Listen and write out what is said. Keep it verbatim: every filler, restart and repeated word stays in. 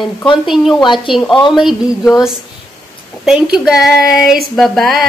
And continue watching all my videos. Thank you guys. Bye-bye.